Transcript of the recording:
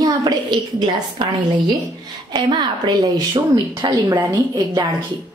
આપણે એક ગ્લાસ પાણી લઈએ, એમાં આપણે લઈશું મીઠા લીમડાની એક ડાળખી.